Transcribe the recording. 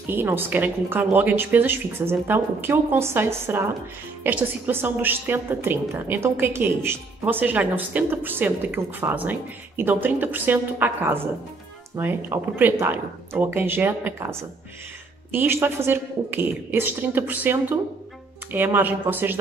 E não se querem colocar logo em despesas fixas. Então, o que eu aconselho será esta situação dos 70-30. Então, o que é que é isto? Vocês ganham 70% daquilo que fazem e dão 30% à casa, não é? Ao proprietário ou a quem gere a casa. E isto vai fazer o quê? Esses 30% é a margem que vocês